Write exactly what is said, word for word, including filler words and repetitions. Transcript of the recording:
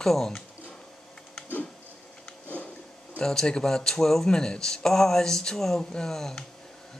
On. That'll take about twelve minutes. Ah, oh, it's twelve. Ah.